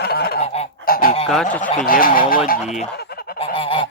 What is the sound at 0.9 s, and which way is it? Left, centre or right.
Goose, left.